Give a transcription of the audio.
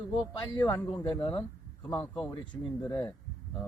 그리고 빨리 완공되면은 그만큼 우리 주민들의